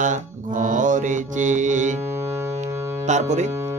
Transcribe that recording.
ঘরে যে। তারপরে।